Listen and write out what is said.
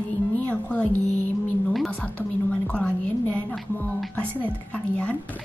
Ini aku lagi minum salah satu minuman kolagen dan aku mau kasih lihat ke kalian.